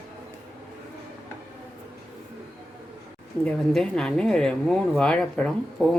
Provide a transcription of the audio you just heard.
இங்கே வந்து நான் 3 வாழைப்பழம் பூ.